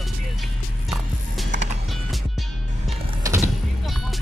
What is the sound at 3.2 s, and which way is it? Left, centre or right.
Music, centre.